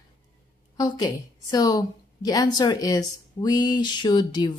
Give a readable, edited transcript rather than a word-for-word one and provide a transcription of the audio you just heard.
Okay, so the answer is we should